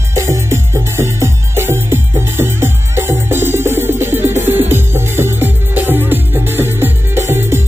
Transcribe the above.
(no speech)